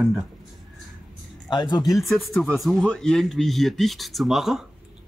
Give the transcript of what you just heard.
Also gilt es jetzt zu versuchen, irgendwie hier dicht zu machen.